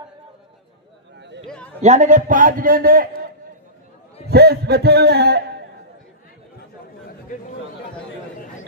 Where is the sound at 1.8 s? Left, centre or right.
Right.